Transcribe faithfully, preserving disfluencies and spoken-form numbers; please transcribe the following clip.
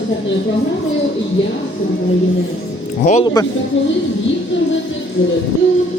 Концертною програмою «Я з України». Голуби. Кілька хвилин Віктор Винник буде.